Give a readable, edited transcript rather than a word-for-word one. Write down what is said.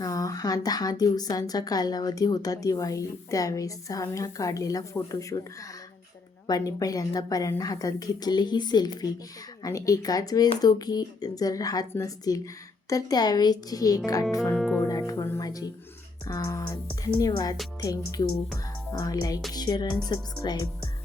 हा 10 दिवसांचा कालावधी होता दिवाळी, त्यावेळेसचा आम्ही हा काढलेला फोटोशूट आणि पहिल्यांदा पऱ्यांना हातात घेतलेली ही सेल्फी. आणि एकाच वेळेस दोघी जर राहत नसतील तर त्यावेळेसची ही एक आठवण, गोड आठवण माझी. धन्यवाद. Thank you. Like, share and subscribe.